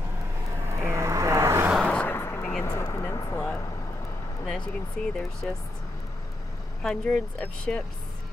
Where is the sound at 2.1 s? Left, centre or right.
Left.